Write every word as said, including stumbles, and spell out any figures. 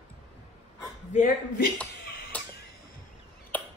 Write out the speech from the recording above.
Very, very.